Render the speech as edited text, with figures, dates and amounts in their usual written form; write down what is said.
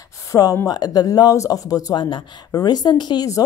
From the laws of Botswana. Recently,